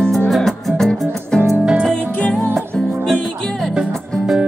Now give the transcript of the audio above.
Take care, be good.